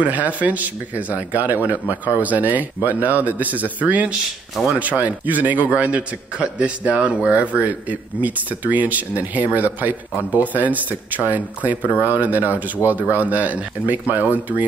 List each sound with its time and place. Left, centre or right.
0.0 s a man's voice: right